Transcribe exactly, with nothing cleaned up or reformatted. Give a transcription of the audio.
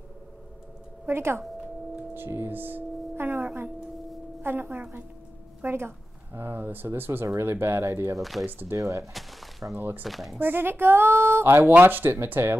Where'd it go? Jeez. I don't know where it went. I don't know where it went. Where'd it go? Oh, so this was a really bad idea of a place to do it, from the looks of things. Where did it go? I watched it, Mattea.